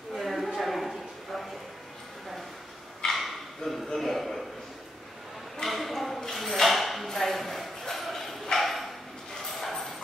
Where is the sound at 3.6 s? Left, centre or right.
Centre.